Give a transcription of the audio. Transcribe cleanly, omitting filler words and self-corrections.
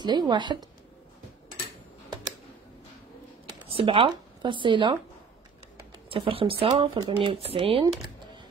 لي واحد 7.05 في 490.